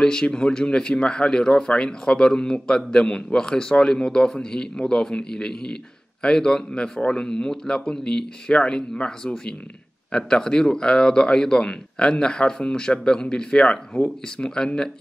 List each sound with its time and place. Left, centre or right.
0.0 s a man's voice: centre